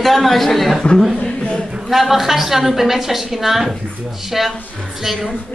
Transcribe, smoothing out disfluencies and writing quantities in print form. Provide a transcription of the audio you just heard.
תודה מוישלה. והברכה שלנו באמת שהשכינה תישאר אצלנו.